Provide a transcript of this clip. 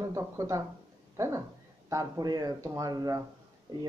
দক্ষতা, তাই না? তারপরে তোমার।